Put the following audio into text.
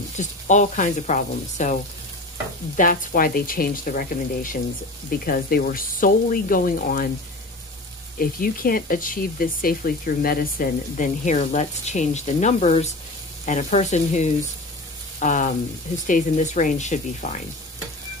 Just all kinds of problems. So that's why they changed the recommendations, because they were solely going on, if you can't achieve this safely through medicine, then here, let's change the numbers, and a person who stays in this range should be fine.